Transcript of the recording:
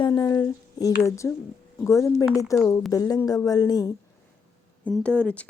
Channel. ఈరోజు గోధుమ పిండితో బెల్లం గవ్వల్ని ఎంతో రుచి.